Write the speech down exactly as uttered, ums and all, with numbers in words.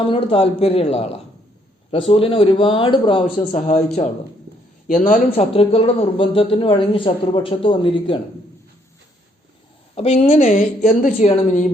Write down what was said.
ഇസ്ലാമിനോട് താല്പര്യമുള്ള ആളാണ്, റസൂലിനെ ഒരുപാട് പ്രാവശ്യം സഹായിച്ച ആളാണ്. എന്നാലും ശത്രുക്കളുടെ നിർബന്ധത്തിന് വഴങ്ങി ശത്രുപക്ഷത്ത് വന്നിരിക്കുകയാണ്. അപ്പം ഇങ്ങനെ എന്ത് ചെയ്യണം ഇനി?